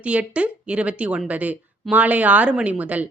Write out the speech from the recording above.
8, 29 மாலை 6 மணி முதல்.